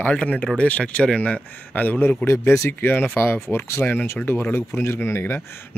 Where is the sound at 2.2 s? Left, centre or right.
Left.